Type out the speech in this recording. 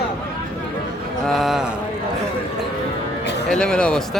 এলোমেলো অবস্থা।